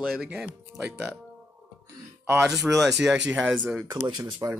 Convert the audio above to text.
Play the game like that. Oh, I just realized he actually has a collection of Spider-Man.